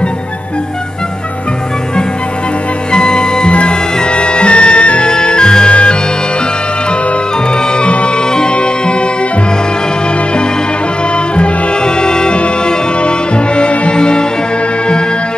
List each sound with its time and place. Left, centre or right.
2.9 s music: left
5.7 s music: left
7.5 s music: left
11.3 s music: left
13.6 s brass instrument: left